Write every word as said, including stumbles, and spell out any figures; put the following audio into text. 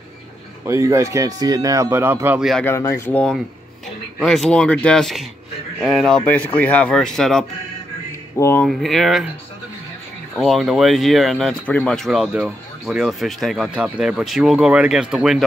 Well, you guys can't see it now, but I'll probably, I got a nice long, nice longer desk, and I'll basically have her set up along here, along the way here, and that's pretty much what I'll do. Put the other fish tank on top of there, but she will go right against the window.